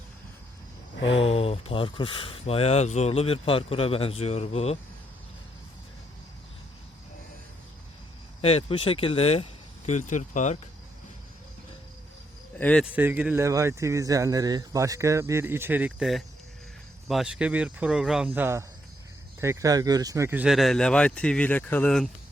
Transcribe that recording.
Oo, parkur bayağı zorlu bir parkura benziyor bu. Evet, bu şekilde Kültür Park. Evet sevgili Levay TV izleyenleri, başka bir içerikte, başka bir programda tekrar görüşmek üzere. Levay TV ile kalın.